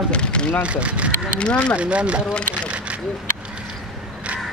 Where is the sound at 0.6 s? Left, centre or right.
Right.